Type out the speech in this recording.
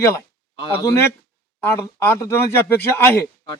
गेलाय. अजून एक 8 टनाची अपेक्षा आहे.